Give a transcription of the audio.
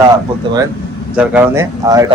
বলতে পারেন, যার কারণে এটা।